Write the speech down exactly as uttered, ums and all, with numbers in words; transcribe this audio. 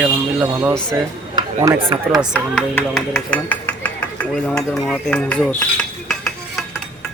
আলহামদুলিল্লাহ ভালো আছে, অনেক ছাত্র আছে আলহামদুলিল্লাহ আমাদের এখানে। ওই আমাদের মহাতে হুজুর।